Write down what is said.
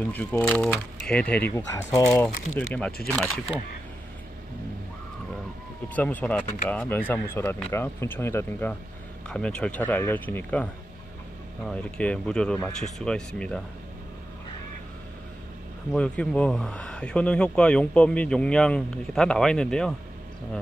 돈 주고 개 데리고 가서 힘들게 맞추지 마시고 읍사무소라든가 면사무소라든가 군청이라든가 가면 절차를 알려주니까 이렇게 무료로 맞출 수가 있습니다. 뭐 여기 뭐 효능, 효과, 용법 및 용량 이렇게 다 나와 있는데요.